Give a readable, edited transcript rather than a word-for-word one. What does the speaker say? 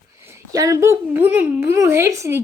Yani bunun hepsini.